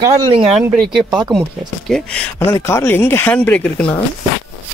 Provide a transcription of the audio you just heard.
காரில் நீங்கள் ஹேண்ட் பிரேக்கே பார்க்க முடியாது. ஓகே, ஆனால் அந்த காரில் எங்கே ஹேண்ட் பிரேக் இருக்குன்னா